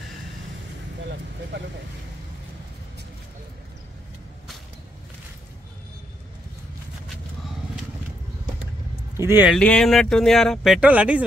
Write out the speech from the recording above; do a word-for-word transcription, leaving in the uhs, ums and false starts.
ఇది ఎల్డిఐ ఉన్నట్టుంది యారా, petrol diesel?